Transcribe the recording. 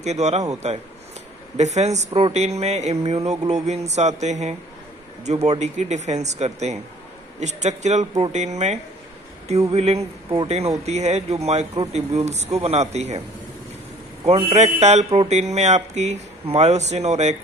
के द्वारा होता है। डिफेंस प्रोटीन में इम्यूनोग्लोबिन्स आते हैं जो बॉडी की डिफेंस करते हैं। स्ट्रक्चरल प्रोटीन में ट्यूबुलिन प्रोटीन होती है जो माइक्रोट्यूब्यूल्स को बनाती है। कॉन्ट्रैक्टाइल प्रोटीन में आपकी मायोसिन और।